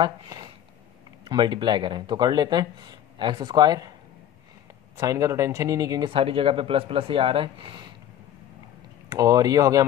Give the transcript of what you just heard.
Multiply करें तो कर लेते हैं x square, sign का तो टेंशन ही नहीं क्योंकि सारी जगह पे प्लस प्लस ही आ रहा है। और ये हो गया।